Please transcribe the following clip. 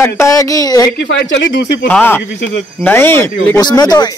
लगता है कि एक ही फाइट चली, दूसरी हाँ। पीछे से। नहीं, उसमें तो।